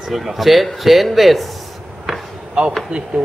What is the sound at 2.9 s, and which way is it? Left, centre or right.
Speech, right.